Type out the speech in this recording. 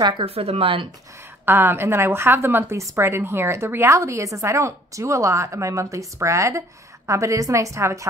Tracker for the month. And then I will have the monthly spread in here. The reality is I don't do a lot of my monthly spread, but it is nice to have a